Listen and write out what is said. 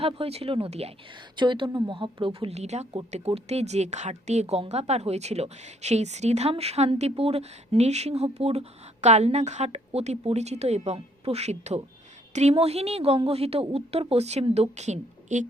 হয়েছিল নদিয়ায়। চৈতন্য মহাপ্রভু লীলা করতে করতে যে ঘাট দিয়ে গঙ্গা পার হয়েছিল, সেই শ্রীধাম শান্তিপুর, নৃসিংহপুর, কালনাঘাট অতি পরিচিত এবং প্রসিদ্ধ। ত্রিমোহিনী গঙ্গোহিত উত্তর পশ্চিম দক্ষিণ।